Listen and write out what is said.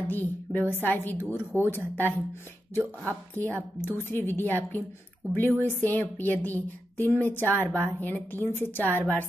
आदि व्यवसाय भी दूर हो जाता है। जो आपकी दूसरी विधि आपकी उबले हुए सेब यदि दिन में 4 बार यानी 3 से 4 बार।